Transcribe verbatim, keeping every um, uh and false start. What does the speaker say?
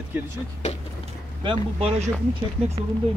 Gelecek. Ben bu baraja bunu çekmek zorundayım.